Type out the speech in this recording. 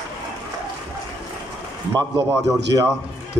მადლობა ჯორჯია.